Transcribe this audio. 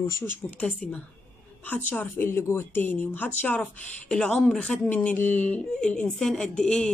وشوش مبتسمة، محدش يعرف إيه اللي جوه التاني، ومحدش يعرف العمر خد من الإنسان قد إيه.